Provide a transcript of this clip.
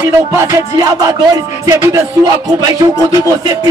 Não passa de amadores. Cê muda sua compaixão quando você